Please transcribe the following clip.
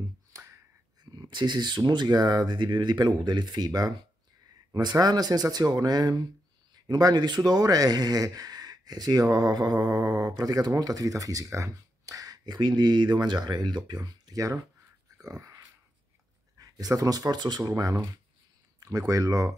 Sì, su musica di Pelù, dell'Itfiba. Una sana sensazione in un bagno di sudore. Sì, ho praticato molta attività fisica e quindi devo mangiare il doppio, è chiaro? Ecco. È stato uno sforzo sovrumano come quello.